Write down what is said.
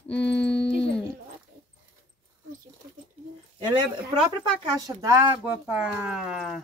Ela é própria para caixa d'água, para...